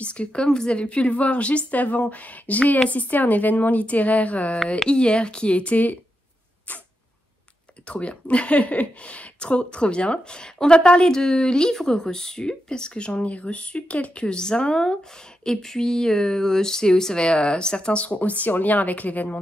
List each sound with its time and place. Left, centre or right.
0.0 s a woman's voice: left
4.8 s a woman's voice: left
7.8 s a woman's voice: left
14.2 s a woman's voice: left